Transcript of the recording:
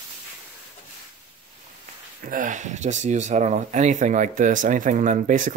Just use, I don't know, anything like this, anything, and then basically